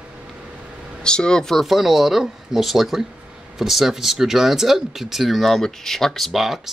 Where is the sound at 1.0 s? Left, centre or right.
Centre.